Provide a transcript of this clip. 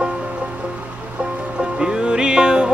The beauty of